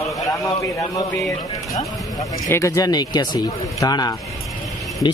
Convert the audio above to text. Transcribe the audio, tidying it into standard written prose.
1081 ધાણા.